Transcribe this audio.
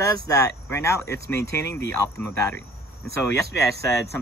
Says that right now it's maintaining the Optima battery. And so yesterday I said